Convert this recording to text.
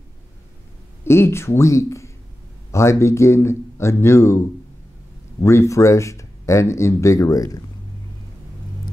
Each week, I begin anew, refreshed and invigorated.